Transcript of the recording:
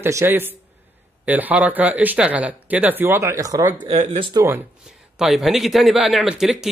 انت شايف الحركة اشتغلت كده في وضع إخراج الاسطوانة. طيب هنيجي تاني بقى نعمل click.